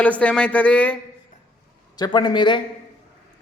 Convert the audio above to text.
కలిస్తే ఏమవుతుంది చెప్పండి మీరే.